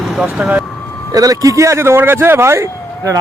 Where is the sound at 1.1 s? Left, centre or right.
Right.